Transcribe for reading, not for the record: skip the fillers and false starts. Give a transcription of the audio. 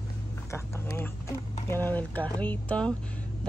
Acá están estos. Viene del carrito.